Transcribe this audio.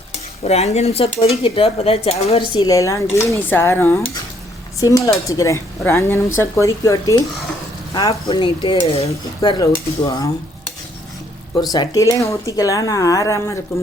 ஒரு 5 நிமிஷம் கொதிக்கிட்டோம். அப்போ தான் ஜவ்வரிசியிலெல்லாம் ஜீனி சாரம். சிம்மில் வச்சுக்கிறேன். ஒரு 5 நிமிஷம் கொதிக்க ஒட்டி ஆஃப் பண்ணிவிட்டு குக்கரில் ஊற்றிக்குவோம். ஒரு சட்டியிலையும் ஊற்றிக்கலாம், நான் ஆறாமல் இருக்கும்.